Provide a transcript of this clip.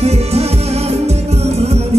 ให้ทานไม่ตามา